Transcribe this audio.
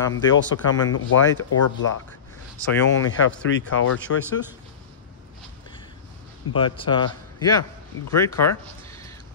They also come in white or black. So you only have three color choices. But yeah, great car.